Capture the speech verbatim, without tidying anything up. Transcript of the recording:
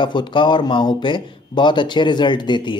फुदका और माहू पे बहुत अच्छे रिजल्ट देती है।